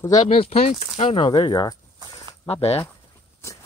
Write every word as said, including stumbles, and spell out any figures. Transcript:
Was that Miss Pink? Oh, no, there you are. My bad.